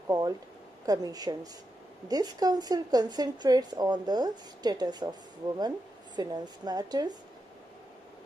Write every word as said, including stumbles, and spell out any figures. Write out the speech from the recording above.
Called commissions. This council concentrates on the status of women, finance matters.